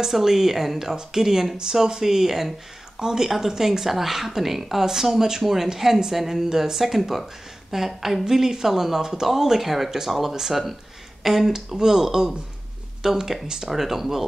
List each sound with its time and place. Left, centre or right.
0.1 s a woman's voice: centre
1.6 s a woman's voice: centre
9.0 s speech: centre
9.3 s a woman's voice: centre